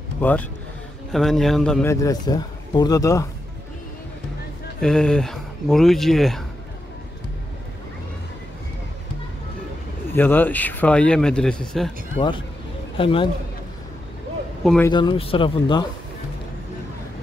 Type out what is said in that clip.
Var. Hemen yanında medrese. Burada da Buruciye ya da Şifaiye Medresesi var. Hemen bu meydanın üst tarafında.